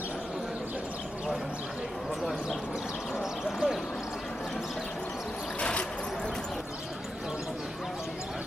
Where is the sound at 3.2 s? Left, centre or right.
Centre.